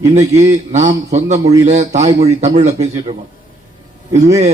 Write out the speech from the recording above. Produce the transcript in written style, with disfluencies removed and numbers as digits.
இன்னைக்கு நாம் சொந்த மொழியில தாய்மொழி தமிழ்ல பேசிட்டு இருக்கோம். இதுவே.